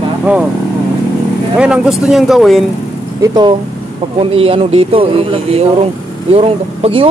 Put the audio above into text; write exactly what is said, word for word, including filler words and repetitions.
Oh. Ngayon, ang gusto niyang gawin, ito, papun i ano dito, i- iurong, iurong. Pag.